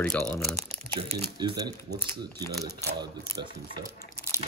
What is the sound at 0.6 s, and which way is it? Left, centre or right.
Speech, right.